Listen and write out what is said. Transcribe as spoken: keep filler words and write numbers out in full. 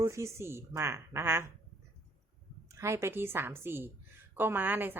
รูดที่ สี่ มานะคะ ให้ไปที่ สาม สี่ ก็มาใน